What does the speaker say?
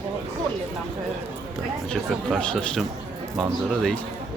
Daha önce pek karşılaştığım manzara değil.